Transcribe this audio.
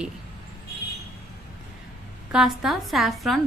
కాస్త సాఫ్రాన్.